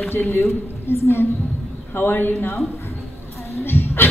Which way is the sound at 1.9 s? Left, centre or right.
Left.